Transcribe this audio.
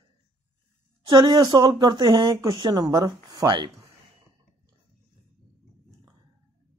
चलिए सॉल्व करते हैं क्वेश्चन नंबर 5।